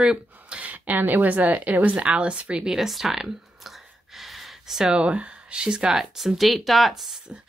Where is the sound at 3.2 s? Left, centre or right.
Centre.